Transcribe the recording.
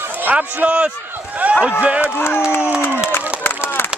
Abschluss! Und sehr gut!